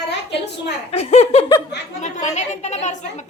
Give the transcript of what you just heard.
ಕೆಲಸ ಸುಮಾರ. ಮತ್ತ್ ಒಂದೇ ದಿನ ಬಾರಿಸ್ಬೇಕು.